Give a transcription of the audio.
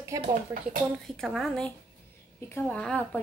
Que é bom, porque quando fica lá, né? Fica lá, pode.